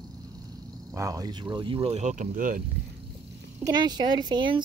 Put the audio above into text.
Wow, you really hooked him good. Can I show the fans?